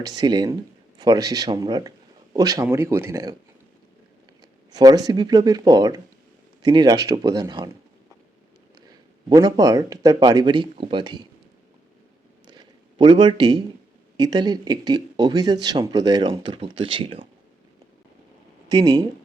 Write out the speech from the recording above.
ছিলেন ফরাসি সম্রাট ও সামরিক অধিনায়ক। ফরাসি বিপ্লবের পর তিনি রাষ্ট্রপ্রধান হন। বোনাপার্ট তার পারিবারিক উপাধি। পরিবারটি ইতালির একটি অভিজাত সম্প্রদায়ের অন্তর্ভুক্ত ছিল। তিনি